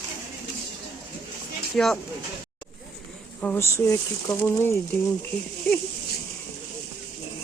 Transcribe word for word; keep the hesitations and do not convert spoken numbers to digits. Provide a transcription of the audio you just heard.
Я... А ось які кавуни і диньки.